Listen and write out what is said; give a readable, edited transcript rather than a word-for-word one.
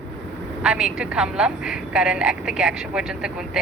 আমি একটু থামলাম, কারণ 1 থেকে 100 পর্যন্ত গুনতে।